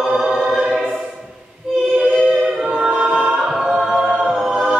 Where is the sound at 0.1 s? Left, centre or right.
Centre.